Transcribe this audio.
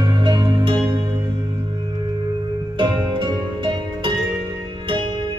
(no speech)